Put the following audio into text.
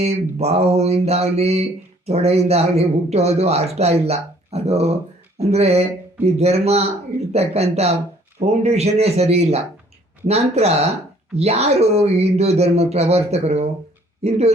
ಬಾಹುವಿಂದಾಗಲಿ ತೊಡೆಯಿಂದಾಗಲಿ ಹುಟ್ಟೋದು ಅರ್ಥ ಇಲ್ಲ. ಅದು ಅಂದರೆ ಈ ಧರ್ಮ ಇರ್ತಕ್ಕಂಥ ಫೌಂಡೇಶನ್ನೇ ಸರಿ ಇಲ್ಲ. ನಂತರ ಯಾರು ಹಿಂದೂ ಧರ್ಮ ಪ್ರವರ್ತಕರು? ಹಿಂದೂ.